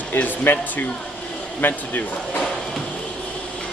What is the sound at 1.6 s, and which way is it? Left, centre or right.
Speech, left.